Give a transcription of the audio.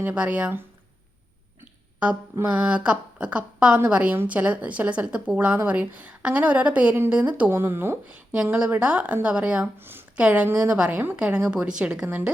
പറയുക, കപ്പ എന്ന് പറയും, ചില ചില സ്ഥലത്ത് പൂളാന്ന് പറയും. അങ്ങനെ ഓരോരോ പേരുണ്ട് എന്ന് തോന്നുന്നു. ഞങ്ങളിവിടെ എന്താ പറയുക, കിഴങ്ങ് എന്ന് പറയും. കിഴങ്ങ് പൊരിച്ചെടുക്കുന്നുണ്ട്.